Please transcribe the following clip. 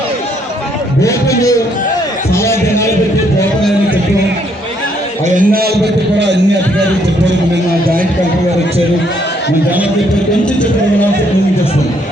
బోటులు చాలా దినాలు పెట్టి పోతున్నాయని చెప్పాం. ఆ ఎన్నాళ్ళు పెట్టి కూడా అన్ని అధికారులు చెప్పారు. నిన్న జాయింట్ కలెక్టర్ గారు వచ్చారు. మన జనం చెప్పారు. కొంచెం చెప్పారు, ముగించేస్తాను.